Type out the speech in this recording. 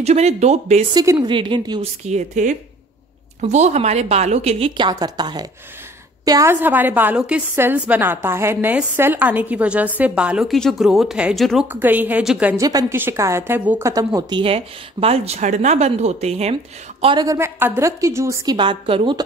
जो मैंने दो basic ingredient use किए थे वो हमारे बालों के लिए क्या करता है। प्याज हमारे बालों के सेल्स बनाता है, नए सेल आने की वजह से बालों की जो ग्रोथ है, जो रुक गई है, जो गंजेपन की शिकायत है, वो खत्म होती है, बाल झड़ना बंद होते हैं। और अगर मैं अदरक के जूस की बात करूं तो